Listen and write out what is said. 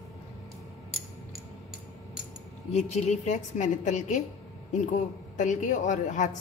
ये chilli flakes मैंने तल के, इनको तल के और हाथ।